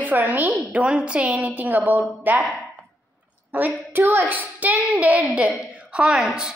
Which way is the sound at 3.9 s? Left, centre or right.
Right.